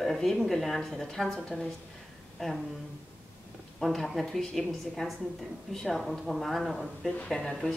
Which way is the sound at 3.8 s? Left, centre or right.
Centre.